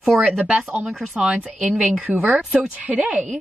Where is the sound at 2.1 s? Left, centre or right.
Right.